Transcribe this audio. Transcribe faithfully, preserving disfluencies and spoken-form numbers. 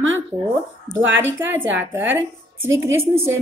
को द्वारिका जाकर श्री कृष्ण से।